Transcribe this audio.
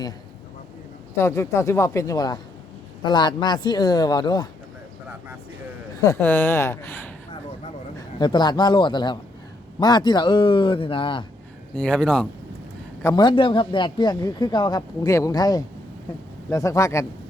เจ้าสิว่าเป็นอยู่บ่ล่ะ ตลาดมาซีเออบ่ด้วย ตลาดมาซีเออ มาโหลดมาโหลดแล้วเนี่ย เออตลาดมาโลดแต่แล้ว มาที่ละเออนี่นะนี่ครับพี่น้องก็เหมือนเดิมครับแดดเปรี้ยงคือเก่าครับกรุงเทพกรุงไทย แล้วสักพักกัน